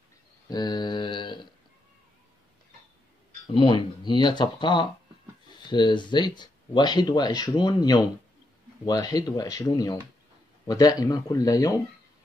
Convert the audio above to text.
المهم هي تبقى في الزيت 21 يوم، 21 يوم، ودائما كل يوم.